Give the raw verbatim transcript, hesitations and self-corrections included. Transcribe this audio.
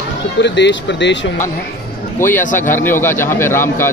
तो पूरे देश प्रदेश में है, कोई ऐसा घर नहीं होगा जहां पे राम का।